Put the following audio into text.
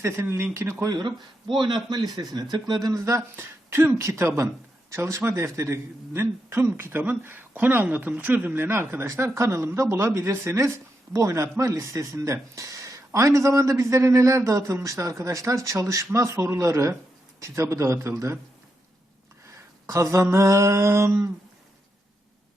Listesinin linkini koyuyorum. Bu oynatma listesine tıkladığınızda tüm kitabın, çalışma defterinin tüm kitabın konu anlatımı çözümlerini arkadaşlar kanalımda bulabilirsiniz bu oynatma listesinde. Aynı zamanda bizlere neler dağıtılmıştı arkadaşlar? Çalışma soruları kitabı dağıtıldı. Kazanım.